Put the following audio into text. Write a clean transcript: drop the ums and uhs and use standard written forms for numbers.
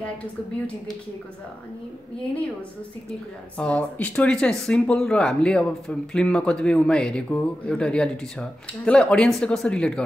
क्यारेक्टर्सको beauty देखिएको छ। अनि यही नै हो जस्तो सिक्ने कुराहरू। स्टोरी चाहिँ सिम्पल र हामीले अब फिल्ममा कतिपय उमा हेरेको एउटा रियालिटी छ, त्यसलाई अडियन्सले कसरी रिलेट गर्छ?